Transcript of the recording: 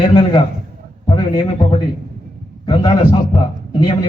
చైర్మన్గా పదవి నియమింపబడి గ్రంథాలయ సంస్థ నియమ.